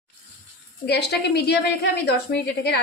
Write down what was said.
গ্যাসটাকে মিডিয়ামে রেখে আমি 10 মিনিট এটাকে।